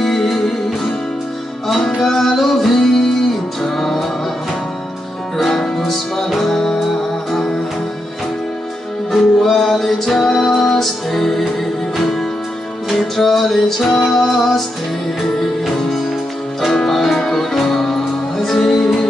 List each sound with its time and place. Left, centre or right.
0.0 s music: centre
2.0 s music: centre
5.4 s music: centre
9.1 s music: centre
12.9 s music: centre
16.7 s music: centre